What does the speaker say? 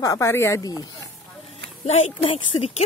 Pak Pariadi. Naik-naik sedikit.